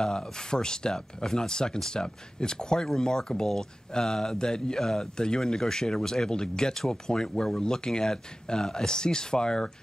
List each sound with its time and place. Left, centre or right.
0.0 s speech: centre